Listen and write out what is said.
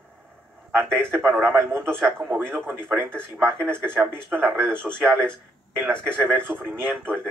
Ante este panorama, el mundo se ha conmovido con diferentes imágenes que se han visto en las redes sociales, en las que se ve el sufrimiento, el